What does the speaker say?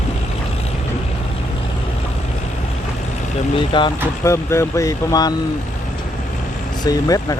จะมีการขุดเพิ่มเติมไปอีกประมาณ 4 เมตรนะ